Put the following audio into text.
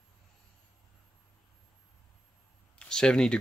70